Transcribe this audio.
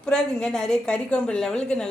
சூப்பராக இருக்குங்க. நிறைய கறி குழம்பு லெவலுக்கு நல்லா.